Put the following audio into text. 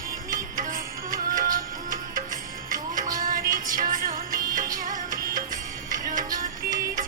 তো কভু তোমার চরণে আমি প্রণতি।